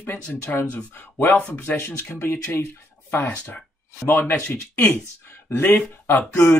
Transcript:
In terms of wealth and possessions can be achieved faster. My message is, live a good